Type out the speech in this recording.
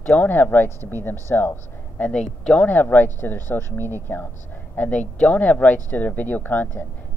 Don't have rights to be themselves, and they don't have rights to their social media accounts, and they don't have rights to their video content.